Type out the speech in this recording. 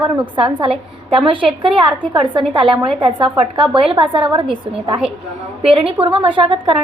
नुकसान झाले. त्यामुळे शेतकरी आर्थिक अडचणीत आल्यामुळे त्याचा फटका बैल बाजारावर दिसून येत आहे. पेरणीपूर्व मशागत.